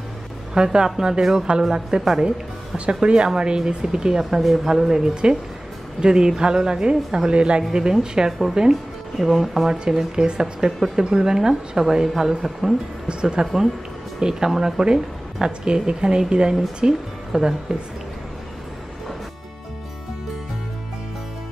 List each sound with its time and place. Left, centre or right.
0.6 s a woman's voice: centre
2.8 s a woman's voice: right
8.3 s a woman's voice: centre
9.5 s a woman's voice: centre
10.4 s a woman's voice: centre
13.2 s a woman's voice: right